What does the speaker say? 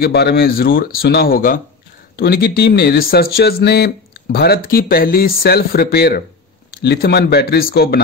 के बारे में जरूर सुना होगा। तो उनकी टीम ने, रिसर्चर्स ने भारत की पहली self repair lithium ion batteries को बना।